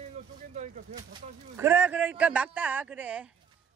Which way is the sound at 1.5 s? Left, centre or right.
Centre.